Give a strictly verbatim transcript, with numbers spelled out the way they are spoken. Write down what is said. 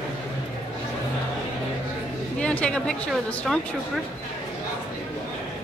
You gonna take a picture with a stormtrooper?